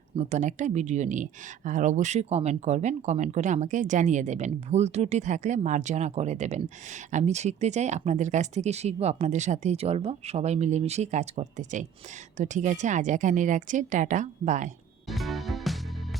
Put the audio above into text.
নতুন একটা ভিডিও নিয়ে। আর অবশ্যই কমেন্ট করবেন, কমেন্ট করে আমাকে জানিয়ে দেবেন, ভুল ত্রুটি থাকলে মার্জনা করে দেবেন। আমি শিখতে চাই, আপনাদের কাছ থেকে শিখবো, আপনাদের সাথেই চলবো, সবাই মিলেমিশেই কাজ করতে চাই। তো ঠিক আছে, আজ এখানেই রাখছি, টাটা, বাই।